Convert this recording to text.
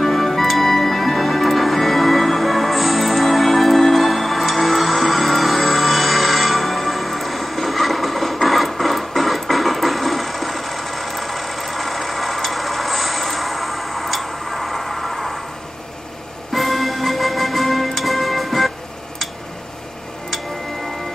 (no speech)